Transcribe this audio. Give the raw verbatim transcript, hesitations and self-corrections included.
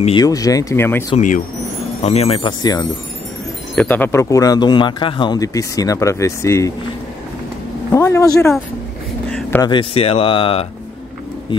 Sumiu, gente, minha mãe sumiu. Ó, minha mãe passeando. Eu tava procurando um macarrão de piscina pra ver se... Olha uma girafa. Pra ver se ela